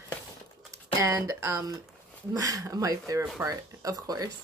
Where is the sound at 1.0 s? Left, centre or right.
Right.